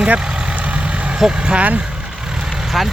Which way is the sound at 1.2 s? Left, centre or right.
Right.